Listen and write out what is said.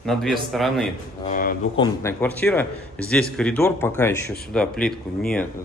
На две стороны двухкомнатная квартира. Здесь коридор, пока еще сюда плитку не